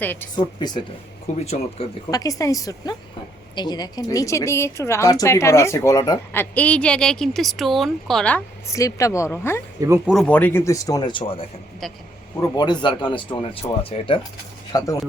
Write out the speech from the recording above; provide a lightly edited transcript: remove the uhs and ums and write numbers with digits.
Set. Sweet piece, এটা খুবই চমৎকার দেখুন। পাকিস্তানি স্যুট না? হ্যাঁ। এই যে দেখেন, নিচের দিকে একটু রাউন্ড প্যাটার্নের কারচুপি করা আছে গলাটা। আর এই জায়গায় কিন্তু স্টোন করা, স্লিভটা বড়। হ্যাঁ, এবং পুরো বডি কিন্তু স্টোনের ছোঁয়া দেখেন। দেখেন পুরো বডি জারকান স্টোনের ছোঁয়া আছে এটা সাথে।